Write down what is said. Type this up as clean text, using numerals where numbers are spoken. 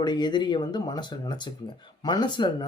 எதிரியை வந்து மனசில் நினச்சிக்குங்க. மனசில்.